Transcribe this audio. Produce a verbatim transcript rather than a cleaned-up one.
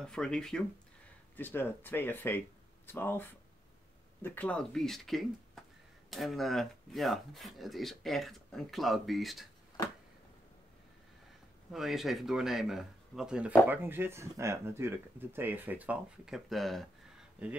Voor review. Het is de twee F V twaalf, de Cloud Beast King. En uh, ja, het is echt een Cloud Beast. We eerst even doornemen wat er in de verpakking zit. Nou ja, natuurlijk de T F V twaalf. Ik heb de